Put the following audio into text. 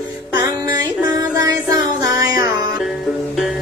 Pang nai ma dai sao dai hòn.